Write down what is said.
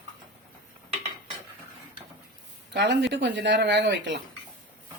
கலந்துட்டு கொஞ்ச நேரம் வேக வைக்கலாம்.